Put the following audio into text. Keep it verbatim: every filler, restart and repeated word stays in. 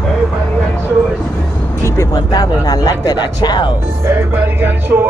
Everybody got choices. Keep it one thousand, I like that I chose. Everybody got choices.